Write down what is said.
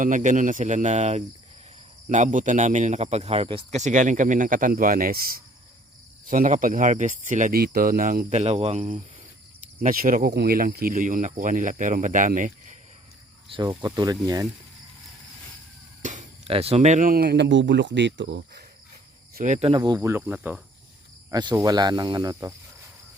Nagano na sila, naabutan namin na nakapag-harvest kasi galing kami ng Catanduanes. So nakapag-harvest sila dito ng dalawang, not sure ako kung ilang kilo yung nakuha nila pero madami. So katulad niyan. So meron nabubulok dito, oh. So ito nabubulok na to. So wala nang ano to.